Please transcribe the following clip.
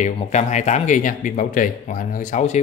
Triệu 128 GB nha, pin bảo trì, ngoại hình hơi xấu xíu.